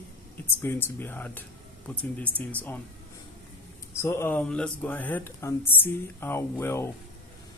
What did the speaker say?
It's going to be hard putting these things on. So let's go ahead and see how well.